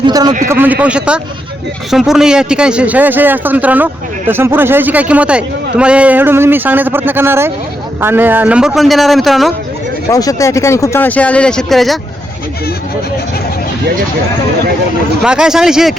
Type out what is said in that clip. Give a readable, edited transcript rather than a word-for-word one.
मित्रांनो, पिकअपमध्ये पाहू शकता, संपूर्ण या ठिकाणी शेळ्या शेळ्या असतात मित्रांनो. तर संपूर्ण शेळ्याची काय किंमत आहे, तुम्हाला या व्हिडिओमध्ये मी सांगण्याचा प्रयत्न करणार आहे आणि नंबर पण देणार आहे मित्रांनो. पाहू शकता, या ठिकाणी खूप चांगल्या शेळ्या आलेल्या आहेत शेतकऱ्याच्या. मग काय सांगली?